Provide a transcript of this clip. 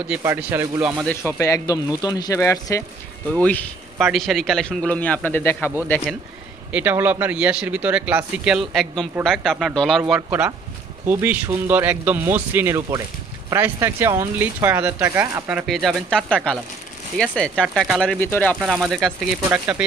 যে পার্টি শাড়িগুলো আমাদের শপে একদম নতুন হিসেবে আসছে, তো ওই পার্টি শাড়ি কালেকশনগুলো আমি আপনাদের দেখাবো। দেখেন, এটা হলো আপনার ইয়াসের ভিতরে ক্লাসিক্যাল একদম প্রোডাক্ট, আপনার ডলার ওয়ার্ক করা, খুবই সুন্দর, একদম মসলিনের উপরে। প্রাইস থাকছে অনলি 6000 টাকা। আপনারা পেয়ে যাবেন চারটা কালার, ঠিক আছে? চারটা কালারের ভিতরে আপনারা আমাদের কাছ থেকে এই প্রোডাক্টটা পেয়ে।